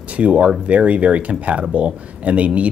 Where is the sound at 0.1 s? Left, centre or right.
Right.